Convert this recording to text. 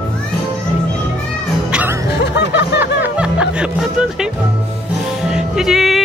1, 2, 3, 4. GG!